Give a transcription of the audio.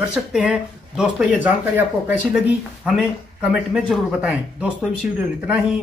कर सकते हैं। दोस्तों ये जानकारी आपको कैसी लगी हमें कमेंट में जरूर बताएं। दोस्तों इस वीडियो में इतना ही।